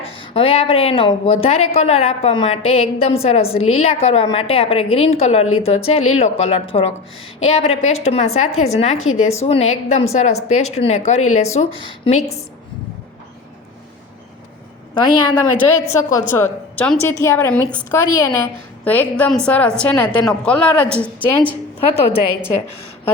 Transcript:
હવે આપણે એનો વધારે કલર આપવા માટે, એકદમ સરસ લીલા કરવા માટે આપણે ગ્રીન કલર લીધો છે, લીલો કલર થોડોક, એ આપણે પેસ્ટમાં સાથે જ નાખી દઈશું ને એકદમ સરસ પેસ્ટને કરી લેશું મિક્સ. તો અહીંયા તમે જોઈ જ શકો છો, ચમચીથી આપણે મિક્સ કરીએ ને તો એકદમ સરસ છે ને તેનો કલર જ ચેન્જ થતો જાય છે.